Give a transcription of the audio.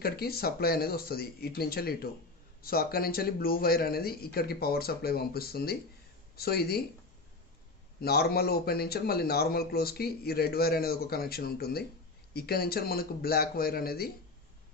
ఇక్కడికి సప్లై అనేది వస్తుంది ఇటు నుంచి ఇటు. సో అక్కడి నుంచి బ్లూ వైర్ అనేది ఇక్కడికి పవర్ సప్లై పంపిస్తుంది. సో ఇది నార్మల్ ఓపెన్ నుంచి మళ్ళీ నార్మల్ క్లోజ్కి ఈ రెడ్ వైర్ అనేది ఒక కనెక్షన్ ఉంటుంది. ఇక్కడ నుంచి మనకు బ్లాక్ వైర్ అనేది.